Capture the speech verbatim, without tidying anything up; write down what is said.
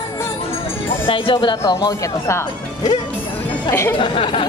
大丈夫だと思うけどさ。え？